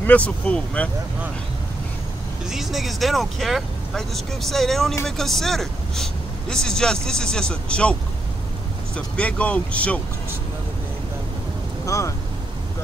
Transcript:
Missile fool, man. Cause these niggas, they don't care. Like the script say, they don't even consider. This is just a joke. It's a big old joke. Huh?